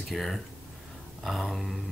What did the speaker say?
Secure.